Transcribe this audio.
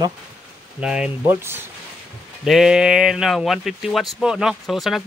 No? 9 volts. Then 150 watts po, no? So sa